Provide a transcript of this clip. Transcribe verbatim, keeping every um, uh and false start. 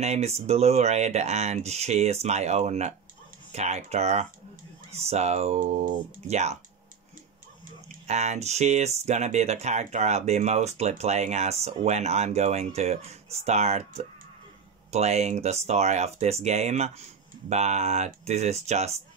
Name is Bluered and she is my own character. So, yeah. And she's gonna be the character I'll be mostly playing as when I'm going to start playing the story of this game. But this is just